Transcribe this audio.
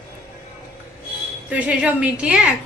তো সেই সব মিটিয়ে।